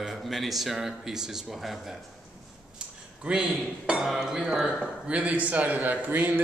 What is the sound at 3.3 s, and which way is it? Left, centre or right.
Speech, right.